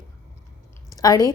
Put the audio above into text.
आणि.